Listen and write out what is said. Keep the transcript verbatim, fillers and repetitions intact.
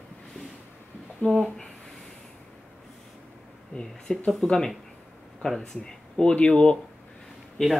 この、えー、セットアップ画面からですね、オーディオを選